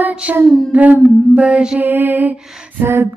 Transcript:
ಚಂದ್ರಂ ಭಜೆ.